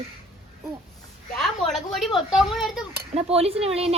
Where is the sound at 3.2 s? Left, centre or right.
Right.